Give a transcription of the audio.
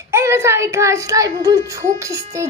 Evet arkadaşlar, bugün çok istediğim.